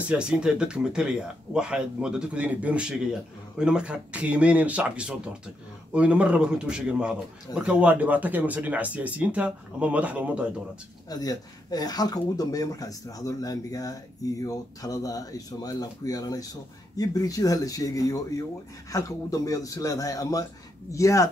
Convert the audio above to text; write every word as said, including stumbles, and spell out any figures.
Siyaasiyiinta ee dadka matalaya waxaad moodaa dadkooda inay been u sheegayaan, oyna markaa qiimeynayn shacabkii soo doortay, oyna mar raba runta u sheegeen mahado. Marka waa dhibaato ka imanaysa dhinaca siyaasiyiinta ama madaxda ummadda ay dooratay. Aad iyo aad. Xalka ugu dambeeya markaad istiraahdo laamiga iyo talada ay Somaliland ku yeelanayso iyo biriijyada la sheegayo iyo xalka ugu dambeeya is leedahay ama yaad.